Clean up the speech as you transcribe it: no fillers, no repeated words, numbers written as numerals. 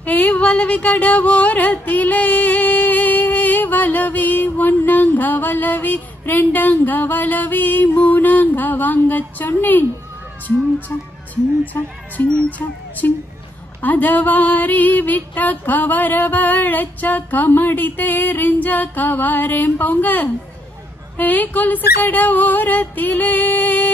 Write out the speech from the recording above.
ஏ வலவி கட ஓரத்திலே வலவி ஒன்னங்க வலவி ரெண்டங்க வலவி மூணங்க வாங்க சொன்னேன். சிஞ்சா சிஞ்சா சிஞ்சா சிங். அத வாரி விட்ட கவர வழைச்ச கமடி தெரிஞ்ச கவாரேம் போங்க. ஏ கொலுசு கட ஓரத்திலே.